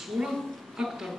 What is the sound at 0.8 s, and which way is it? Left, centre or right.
Speech, centre.